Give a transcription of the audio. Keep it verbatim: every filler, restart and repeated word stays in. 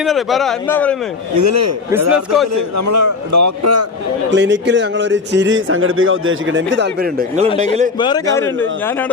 പറ, എന്താ പറയുന്നത്? ഇതില് ബിസിനസ് കോച്ച്. നമ്മളെ ഡോക്ടറെ ക്ലിനിക്കിൽ ഞങ്ങളൊരു ചിരി സംഘടിപ്പിക്കാൻ ഉദ്ദേശിക്കുന്നുണ്ട്. എനിക്ക് താല്പര്യമുണ്ട്, നിങ്ങളുണ്ടെങ്കിൽ. വേറെ കാര്യമുണ്ട്, ഞാനവിടെ.